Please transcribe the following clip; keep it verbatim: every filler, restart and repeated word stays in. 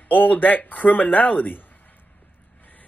All that criminality.